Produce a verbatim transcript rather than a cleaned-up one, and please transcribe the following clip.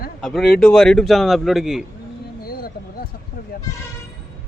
ఆ పిల్లోడు YouTuber, YouTube channel ఆ పిల్లోడికి. ఏదిరా తమ్ముడు, సబ్స్క్రైబ్ చేస్తా.